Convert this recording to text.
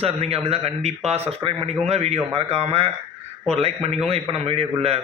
இருந்தீங்க அப்படின்னா கண்டிப்பாக சப்ஸ்கிரைப் பண்ணிக்கோங்க. வீடியோ மறக்காமல் ஒரு லைக் பண்ணிக்கோங்க. இப்போ நம்ம வீடியோக்குள்ளே.